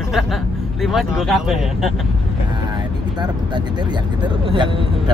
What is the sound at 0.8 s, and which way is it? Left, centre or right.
Speech, centre.